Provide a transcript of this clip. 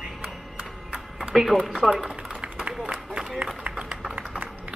Bingo, sorry.